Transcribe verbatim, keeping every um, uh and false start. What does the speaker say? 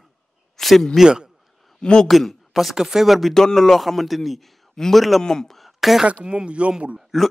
C'est mieux, moo gën, parce que feebar bi doon na loo xamante ni mbër la moom, xeex ak moom yombul. Lu.